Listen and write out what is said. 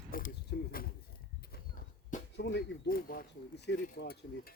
Опису, чим вони займалися. Що вони і вдов бачили, і сиріт бачили.